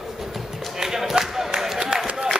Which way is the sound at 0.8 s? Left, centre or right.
Centre.